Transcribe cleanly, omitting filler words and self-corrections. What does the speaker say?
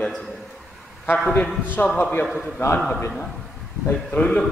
গেছিলেন। ঠাকুরের উৎসব হবে অথচ গান হবে না, তাই ত্রৈলোক্য।